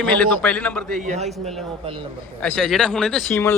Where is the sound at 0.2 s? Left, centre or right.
Centre.